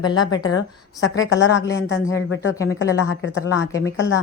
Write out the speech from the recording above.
ಬೆಲ್ಲ ಬೆಟರು. ಸಕ್ಕರೆ ಕಲರ್ ಆಗಲಿ ಅಂತಂದು ಹೇಳಿಬಿಟ್ಟು ಕೆಮಿಕಲ್ ಎಲ್ಲ ಹಾಕಿರ್ತಾರಲ್ಲ, ಆ ಕೆಮಿಕಲ್.